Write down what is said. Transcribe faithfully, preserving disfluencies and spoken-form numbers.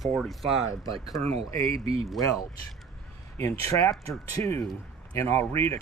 forty-five by Colonel A B Welch. In chapter two, and I'll read a